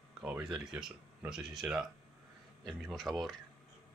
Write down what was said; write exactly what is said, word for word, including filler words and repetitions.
Como veis, delicioso. No sé si será el mismo sabor.